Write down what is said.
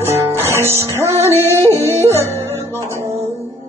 Skaniyan.